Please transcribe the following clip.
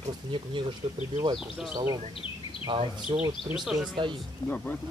Просто не за что прибивать, просто солома. А все вот, в принципе, он стоит. Да, поэтому.